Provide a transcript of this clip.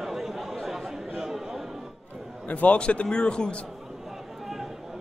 En Valk zet de muur goed.